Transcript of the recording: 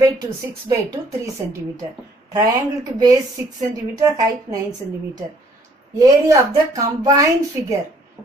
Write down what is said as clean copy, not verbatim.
By 2, 6 by 2, 3 centimeter. ட்ரையாங்கிளுக்கு base 6 centimeter, height 9 centimeter. Area of the combined figure.